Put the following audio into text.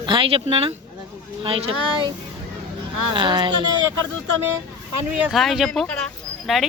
Hi చెప్పు నాన్న, hi చెప్పు. హాయ్. ఎక్కడ చూస్తామే పని? హాయ్ చెప్పు డాడీ.